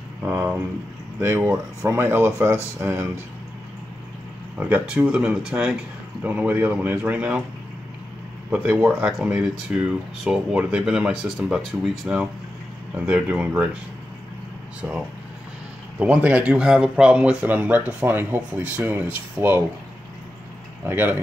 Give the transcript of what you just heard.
They were from my LFS, and I've got two of them in the tank. Don't know where the other one is right now, but they were acclimated to salt water. They've been in my system about 2 weeks now, and they're doing great. So the one thing I do have a problem with that I'm rectifying hopefully soon is flow. I got to